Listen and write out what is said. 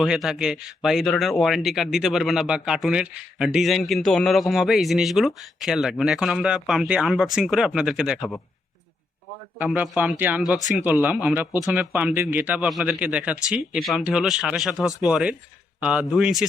হয়ে থাকে বা এই ধরনের ওয়ারেন্টি কার্ড দিতে পারবে না, বা কার্টুনের ডিজাইন কিন্তু অন্যরকম হবে। এই জিনিসগুলো খেয়াল রাখবেন। এখন আমরা পাম্পটি আনবক্সিং করে আপনাদেরকে দেখাবো। আমরা পাম্পটি আনবক্সিং করলাম। আমরা প্রথমে পাম্পটির গেট আপ আপনাদেরকে দেখাচ্ছি। এই পাম্পটি হলো 7.5 হর্স পাওয়ারের 2 ইঞ্চি।